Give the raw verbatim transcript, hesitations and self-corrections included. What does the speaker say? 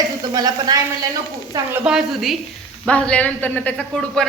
होतं मला, पण आई म्हणल्या नको, चांगलं भाजू दे. भाजल्यानंतर ना त्याचा कडूपणा.